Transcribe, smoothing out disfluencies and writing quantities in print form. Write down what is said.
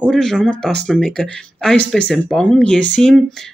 Օրը ժամը 11-ը։ Այսպես եմ պահում ես իմ։